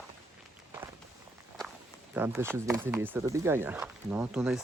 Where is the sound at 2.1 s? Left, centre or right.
Centre.